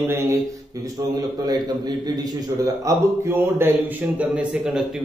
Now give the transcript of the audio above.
रहेंगे क्योंकि strong electrolyte completely dissociate होगा। अब क्यों डाइल्यूशन करने से कंडक्टिविटी